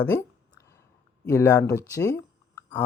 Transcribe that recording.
ఈ ల్యాండ్ వచ్చి.